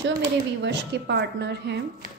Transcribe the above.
जो मेरे व्यूअर्स के पार्टनर हैं।